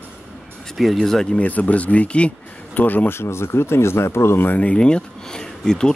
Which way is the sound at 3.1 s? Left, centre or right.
Left.